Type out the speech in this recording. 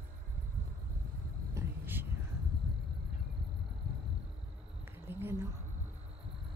Ayun siya. Galing ano?